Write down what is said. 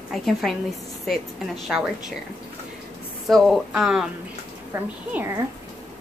I can finally sit in a shower chair. So from here,